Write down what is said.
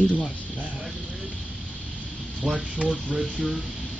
Need to watch the back. Black shorts, red shirt.